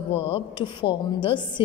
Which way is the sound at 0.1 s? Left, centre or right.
Centre.